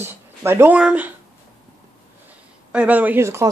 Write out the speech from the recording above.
My dorm. Oh, yeah, by the way, here's a closet.